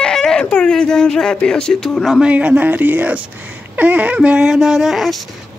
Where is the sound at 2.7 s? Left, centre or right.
Right.